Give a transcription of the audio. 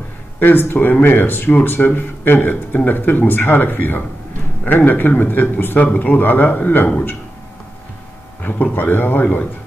Is to immerse yourself in it، انك تغمس حالك فيها. عندنا كلمة it أستاذ بتعود على ال language، نحط لكم عليها highlight.